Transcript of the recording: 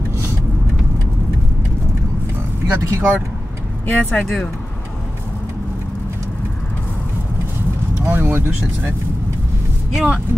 You got the key card? Yes, I do. I don't even want to do shit today. You don't.